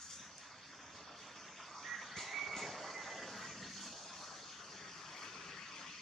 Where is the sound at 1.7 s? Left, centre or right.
Centre.